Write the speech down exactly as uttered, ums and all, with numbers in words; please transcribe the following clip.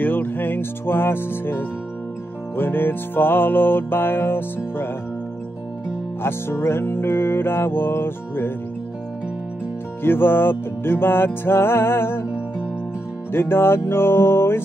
Guilt hangs twice as heavy when it's followed by a surprise. I surrendered, I was ready to give up and do my time. Did not know.